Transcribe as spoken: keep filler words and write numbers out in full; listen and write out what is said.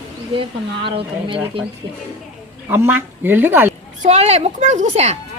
ఇదే పని ఆరవుతుంది మీదకి ఇంటికి. అమ్మ ఎల్లు కాదు. సోలే ముక్కు పడ చూసా.